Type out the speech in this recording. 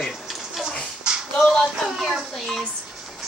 Lola, come here, please.